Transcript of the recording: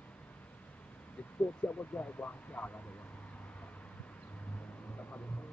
Di first yuh a go drive one car a di one. Because di